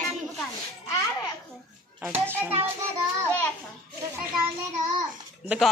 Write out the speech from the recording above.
अच्छा। दुकान।